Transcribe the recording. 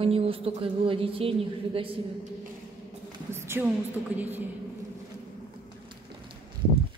У него столько было детей, нифига себе. Зачем ему столько детей?